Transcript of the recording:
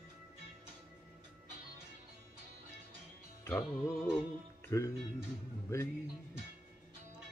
Talk to me.